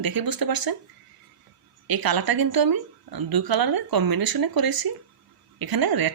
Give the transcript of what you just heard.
দেখে বুঝতে পারছেন। এই কালারটা কিন্তু আমি দুই কালারের কম্বিনেশনে করেছি। এখানে রেড।